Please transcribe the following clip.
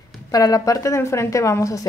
Para la parte de enfrente vamos a hacer